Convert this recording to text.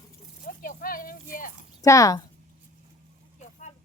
รถเกี่ยวข้าวใช่ไหมเมื่อกี้ จ้า เกี่ยวข้าว